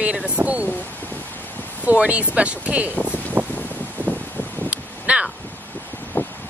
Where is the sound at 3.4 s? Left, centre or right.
Right.